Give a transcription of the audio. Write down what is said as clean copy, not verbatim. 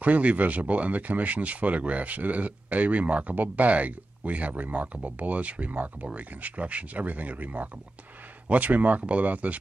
Clearly visible in the Commission's photographs. It is a remarkable bag. We have remarkable bullets, remarkable reconstructions. Everything is remarkable. What's remarkable about this